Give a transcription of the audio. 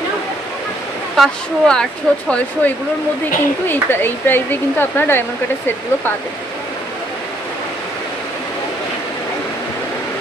500, 800, 600 এগুলোর মধ্যে কিন্তু এই প্রাইসে কিন্তু আপনারা ডায়মন্ড কাটের সেটগুলো পাবেন।